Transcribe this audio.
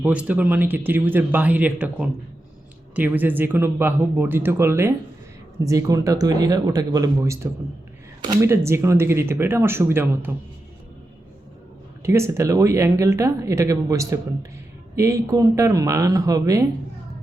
বহিস্থ কোণ মানে কি? ত্রিভুজের বাহিরে একটা কোণ। ত্রিভুজের যে কোনো বাহু বর্ধিত করলে যে কোণটা তৈরি হয় ওটাকে বলে বহিস্থ কোণ। আমি এটা যে কোনো দিকে দিতে পারি, এটা আমার সুবিধা মতো, ঠিক আছে? তাহলে ওই অ্যাঙ্গেলটা এটাকে বহিস্থ কোণ। এই কোণটার মান হবে।